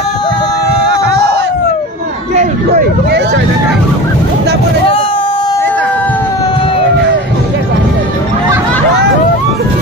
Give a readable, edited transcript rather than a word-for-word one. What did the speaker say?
केही छैन।